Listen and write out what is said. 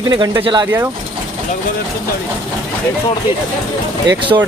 कितने घंटे चला दिया हो? लगभग 138।